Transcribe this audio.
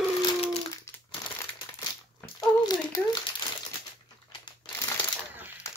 Oh my god.